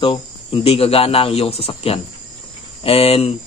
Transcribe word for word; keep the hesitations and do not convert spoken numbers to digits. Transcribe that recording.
Hindi gagana ang iyong sasakyan. And